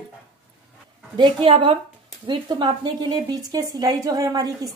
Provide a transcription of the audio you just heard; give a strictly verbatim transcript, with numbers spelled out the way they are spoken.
देखिए अब हम विड्थ मापने के लिए बीच के सिलाई जो है हमारी किस।